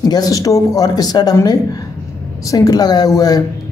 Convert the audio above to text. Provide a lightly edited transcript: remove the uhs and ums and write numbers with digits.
Gas stove और इस side हमने सिंक लगाया हुआ है।